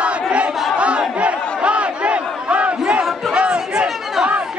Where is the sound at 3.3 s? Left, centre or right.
Right.